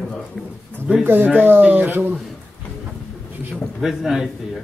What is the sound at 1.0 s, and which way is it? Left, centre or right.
Speech, right.